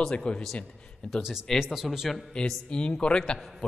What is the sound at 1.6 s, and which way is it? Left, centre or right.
Speech, centre.